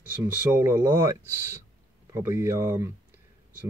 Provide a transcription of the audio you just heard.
Some solar lights, probably some